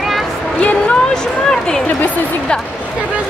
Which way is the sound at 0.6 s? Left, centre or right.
Centre.